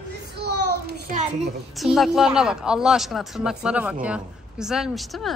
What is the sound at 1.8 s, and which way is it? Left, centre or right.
A woman's voice, centre.